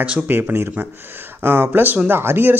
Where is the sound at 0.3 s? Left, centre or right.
Right.